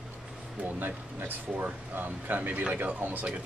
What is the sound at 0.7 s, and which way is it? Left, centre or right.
Speech, right.